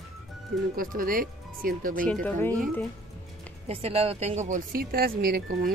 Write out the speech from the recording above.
Tiene un costo de 120 también. De este lado tengo bolsitas, miren cómo.